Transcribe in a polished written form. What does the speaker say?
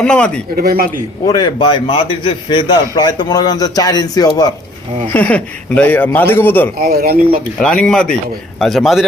না মাদি? এটা ভাই মাদি। ওরে ভাই, মাদির যে ফেদার প্রায় তো মনে করেন যে 4 ইঞ্চি ওভার। হ্যাঁ। মাদি কবুতর? হ্যাঁ ভাই, রানিং মাদি। রানিং মাদি। হ্যাঁ ভাই। আচ্ছা, মাদিটা।